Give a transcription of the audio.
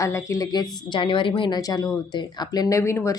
आला की लगेच जानेवारी महिना चालू होते. आपले नवीन वर्ष.